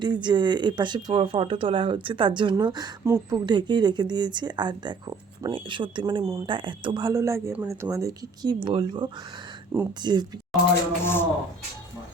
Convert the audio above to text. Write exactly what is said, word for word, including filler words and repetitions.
যে এপাশে ফটো তোলা হচ্ছে, তার জন্য মুখ ফুক ঢেকেই রেখে দিয়েছি। আর দেখো, মানে সত্যি মানে মনটা এত ভালো লাগে, মানে তোমাদেরকে কি বলবো যে। নমঃ।